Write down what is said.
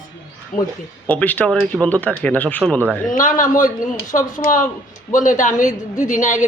মধ্যে। অফিসটা ওরা কি বন্ধ থাকে না সবসময় বন্ধ থাকে? না না, সব সময় বন্ধ হইতে আমি 2 দিন আগে।